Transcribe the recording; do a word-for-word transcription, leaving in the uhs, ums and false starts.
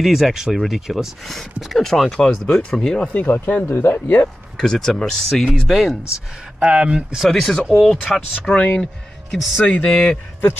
It is actually ridiculous. I'm just gonna try and close the boot from here. I think I can do that. Yep, because it's a Mercedes-Benz. Um, so this is all touchscreen. You can see there, the